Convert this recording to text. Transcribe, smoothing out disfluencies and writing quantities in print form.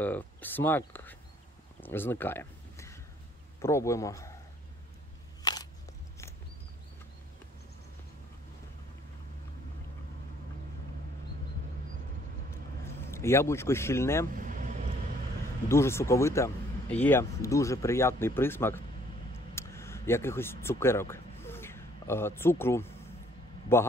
Смак зникає. Пробуємо. Яблучко щільне, дуже соковите, є дуже приятний присмак якихось цукерок. Цукру багато.